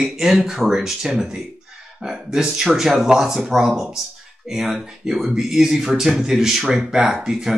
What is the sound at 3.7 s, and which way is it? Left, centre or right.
Speech, centre.